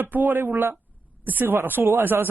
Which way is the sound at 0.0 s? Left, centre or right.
Right.